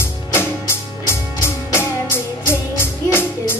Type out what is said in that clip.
And everything you do.